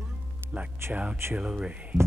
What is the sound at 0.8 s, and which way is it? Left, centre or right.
Speech, right.